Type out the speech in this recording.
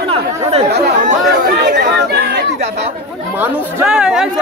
মানুষ।